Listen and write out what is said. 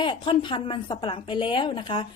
ท่อนพันธุ์มันสำปะหลังไปแล้วนะคะ